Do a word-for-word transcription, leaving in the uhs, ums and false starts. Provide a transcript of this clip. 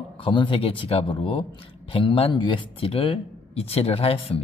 검은색의 지갑으로 백만 유에스티를 이체를 하였습니다.